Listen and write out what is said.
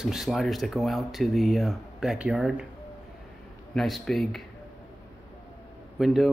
Some sliders that go out to the backyard. Nice big window.